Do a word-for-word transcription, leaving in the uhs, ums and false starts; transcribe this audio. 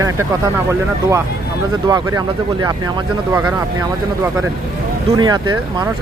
একটা কথা না বললে না, দোয়া। আমরা যে দোয়া করি, আমরা যে বলি আপনি আমার জন্য দোয়া করেন, আপনি আমার জন্য দোয়া করেন, দুনিয়াতে মানুষ।